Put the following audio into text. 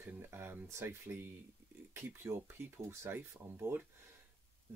Can safely keep your people safe on board.